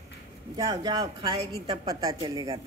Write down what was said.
जाओ जाओ, खाएगी तब पता चलेगा।